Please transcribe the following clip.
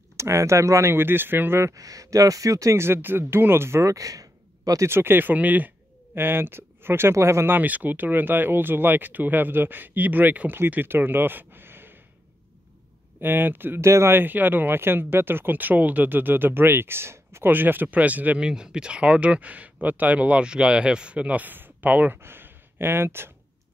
And I'm running with this firmware. There are a few things that do not work, but it's okay for me. And for example, I have a Nami scooter, and I also like to have the eBrake completely turned off. And then I don't know, I can better control the brakes. Of course, you have to press it, I mean, a bit harder, but I'm a large guy, I have enough power. And